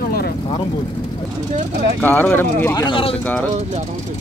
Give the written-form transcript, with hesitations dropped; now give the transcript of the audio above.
Car വരെ മുങ്ങിയിരിക്കുകയാണ് അവിടുത്തെ car.